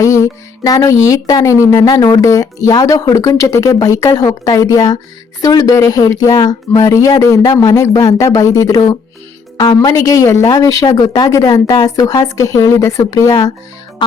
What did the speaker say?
ನಾನು ಈಗ ತಾನೇ ನಿನ್ನನ್ನ ನೋಡ್ದೆ, ಯಾವ್ದೋ ಹುಡುಗನ್ ಜೊತೆಗೆ ಬೈಕಲ್ಲಿ ಹೋಗ್ತಾ ಇದೀಯಾ, ಸುಳ್ಳು ಬೇರೆ ಹೇಳ್ತೀಯಾ, ಮರ್ಯಾದೆಯಿಂದ ಮನೆಗ್ ಬಾ ಅಂತ ಬೈದಿದ್ರು. ಅಮ್ಮನಿಗೆ ಎಲ್ಲಾ ವಿಷಯ ಗೊತ್ತಾಗಿದೆ ಅಂತ ಸುಹಾಸ್ಗೆ ಹೇಳಿದ ಸುಪ್ರಿಯಾ.